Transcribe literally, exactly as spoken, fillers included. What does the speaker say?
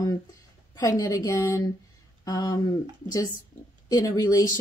Pregnant again, um, just in a relationship.